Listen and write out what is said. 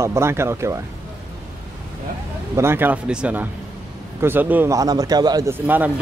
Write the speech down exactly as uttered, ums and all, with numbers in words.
Banaankan okay waay, banaankana fadhiisanaa because hadhow macnaa markaa wacid imaana.